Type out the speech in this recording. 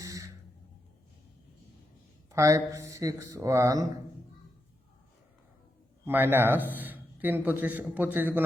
561 minus 3 25, 25 গুণ।